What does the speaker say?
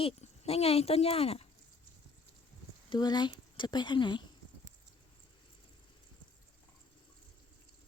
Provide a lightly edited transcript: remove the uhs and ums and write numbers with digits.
นั่นไงต้นหญ้าน่ะ ดูอะไร จะไปทางไหน?